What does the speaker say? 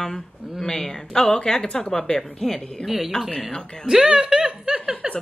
Man. Oh, okay. I can talk about Bedroom Kandi here. Yeah, you can. Okay. So